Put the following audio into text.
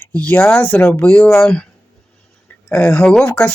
Я зробила головка.